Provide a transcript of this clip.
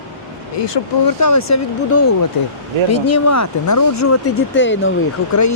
І щоб поверталися відбудовувати, Вірно. Піднімати, народжувати дітей нових, українців.